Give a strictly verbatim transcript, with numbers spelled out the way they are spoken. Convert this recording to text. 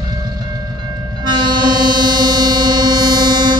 (no speech)